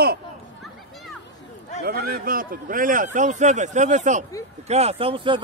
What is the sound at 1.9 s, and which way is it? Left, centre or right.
Speech, right.